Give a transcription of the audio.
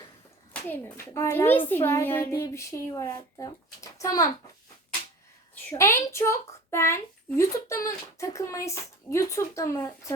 Sevmiyorum tabii. Niye I love Friday seveyim yani? diye bir şey var hatta. Tamam. Şu. En çok ben YouTube'da mı takılmayı, YouTube'da mı?